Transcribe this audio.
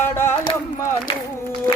ఆడాలమ్మ నువ్వు.